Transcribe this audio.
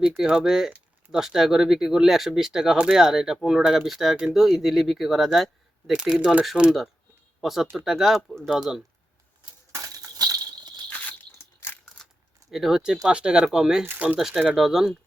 বিক্রি হবে 10 টাকা করে বিক্রি করলে 120 টাকা হবে। আর এটা 15 টাকা 20 টাকা কিন্তু ইজিলি বিক্রি করা যায়। দেখতে কিন্তু অনেক সুন্দর, 75 টাকা ডজন। এটা হচ্ছে 5 টাকার কমে 50 টাকা ডজন।